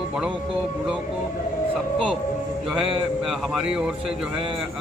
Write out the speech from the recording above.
बड़ों को, बूढ़ों को, सबको जो है हमारी ओर से जो है।